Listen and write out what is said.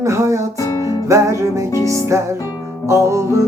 Hayat vermek ister aldı.